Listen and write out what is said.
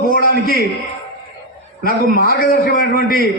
పోవడానికి నాకు మార్గదర్శకమైనటువంటి.